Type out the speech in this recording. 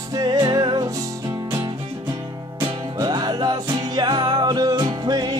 But I lost the art of pain.